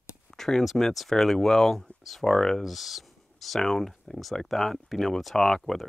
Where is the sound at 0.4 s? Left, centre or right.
Centre.